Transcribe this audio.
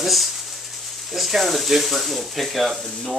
This is kind of a different little pickup than normal.